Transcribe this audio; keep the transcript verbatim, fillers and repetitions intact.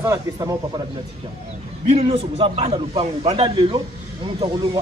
Na testament papa na bino atika bino nyonso boza bana lopango. Banda lelo moto akolongwa.